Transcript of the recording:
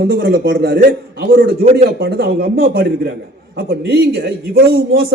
சொந்த குரல்ல பாடுறாரு. அவரோட ஜோடியா பாடுனது அவங்க அம்மா பாடி இருக்கிறாங்க. அப்ப நீங்க இவ்வளவு மோசம்.